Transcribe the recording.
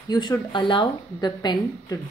You should allow the pen to